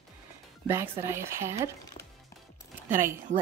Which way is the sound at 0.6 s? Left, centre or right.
Centre.